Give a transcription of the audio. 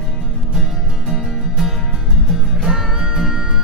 (no speech)